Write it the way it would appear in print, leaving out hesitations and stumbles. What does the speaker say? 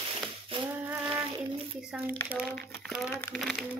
Wah, ini pisang coklat teman-teman.